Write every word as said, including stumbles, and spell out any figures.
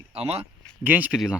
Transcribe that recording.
Ama genç bir yılan.